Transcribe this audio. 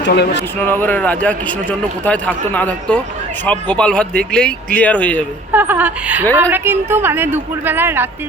চলো এবার কৃষ্ণনগরের রাজা কৃষ্ণচন্দ্র কোথায় থাকতো না থাকতো সব গোপাল ভাঁড় দেখলেই ক্লিয়ার হয়ে যাবে, ঠিক আছে? আমরা কিন্তু মানে দুপুরবেলা রাত্রির।